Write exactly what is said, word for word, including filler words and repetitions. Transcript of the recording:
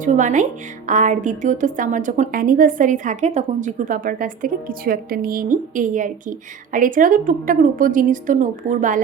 বানাই, আর দ্বিতীয়ত আমার যখন অ্যানিভার্সারি থাকে তখন জিকুর পাপার কাছ থেকে কিছু একটা নিয়ে নিই, এই আর কি। আর এছাড়াও তো টুকটাক রূপোর জিনিস তো নূপুর, বালা।